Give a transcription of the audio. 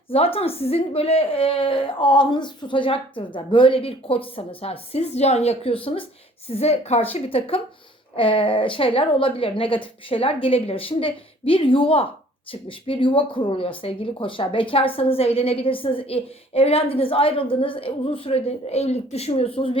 Zaten sizin böyle ahınız tutacaktır da. Böyle bir koçsanız, yani siz can yakıyorsanız size karşı bir takım şeyler olabilir. Negatif bir şeyler gelebilir. Şimdi bir yuva çıkmış. Bir yuva kuruluyor sevgili koçlar. Bekarsanız evlenebilirsiniz. Evlendiniz, ayrıldınız. Uzun süredir evlilik düşünmüyorsunuz.